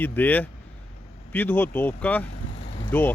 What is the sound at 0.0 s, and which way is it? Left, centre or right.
Speech, left.